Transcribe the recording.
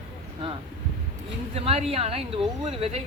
இந்த மாதிரியான இந்த ஒவ்வொரு விதை.